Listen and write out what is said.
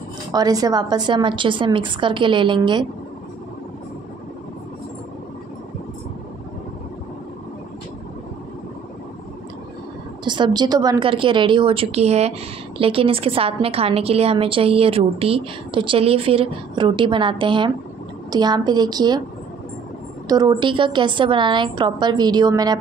और इसे वापस से हम अच्छे से मिक्स करके ले लेंगे। तो सब्जी तो बन करके रेडी हो चुकी है, लेकिन इसके साथ में खाने के लिए हमें चाहिए रोटी। तो चलिए फिर रोटी बनाते हैं। तो यहाँ पे देखिए, तो रोटी का कैसे बनाना एक प्रॉपर वीडियो मैंने।